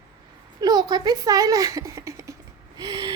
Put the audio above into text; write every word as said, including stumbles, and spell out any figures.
ลูกข่อยไปไสล่ะ